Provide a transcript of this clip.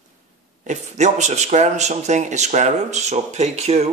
If the opposite of squaring something is square root, so PQ